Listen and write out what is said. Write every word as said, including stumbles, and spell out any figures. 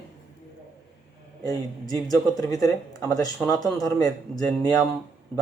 এই জীবজগতের ভিতরে আমাদের সনাতন ধর্মের যে নিয়ম।